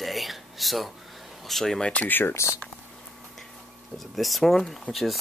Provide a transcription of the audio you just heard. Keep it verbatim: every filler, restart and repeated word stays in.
Day, so I'll show you my two shirts. There's this one, which is